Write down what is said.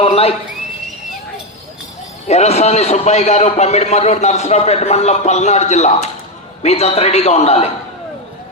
ఉన్నాయి. ఎర్రసాని సుబ్బయ్య గారు, పమిడిమర్రు, నరసరావుపేట మండలం, పల్నాడు జిల్లా. మీ జత రెడీగా ఉండాలి.